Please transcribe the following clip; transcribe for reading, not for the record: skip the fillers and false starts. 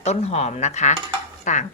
ต้นหอมนะคะ ต่าง